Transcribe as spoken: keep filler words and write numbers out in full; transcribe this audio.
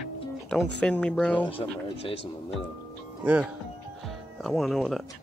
Don't fin me, bro. There's something right facing the middle. Yeah. I want to know what that.